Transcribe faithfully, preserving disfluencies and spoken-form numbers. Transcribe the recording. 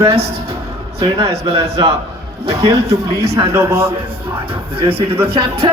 Request Serena as well as uh, Nikhil to please hand over the jersey to the captain.